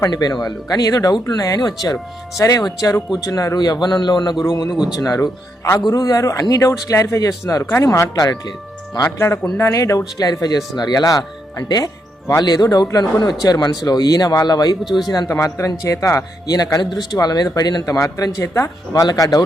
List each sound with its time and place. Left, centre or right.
0.1 s speech: left
4.7 s speech: centre
4.9 s speech: left
8.2 s speech: left
9.1 s speech: left
10.2 s speech: left
15.3 s speech: left
16.5 s speech: left
16.8 s speech: left
17.9 s speech: left